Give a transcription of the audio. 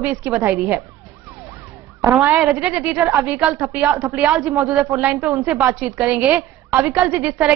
भी इसकी बधाई दी है। और हमारे रेजिडेंट एडिटर अविकल थपलियाल जी मौजूद है फोन लाइन पे, उनसे बातचीत करेंगे। अविकल जी, जिस तरह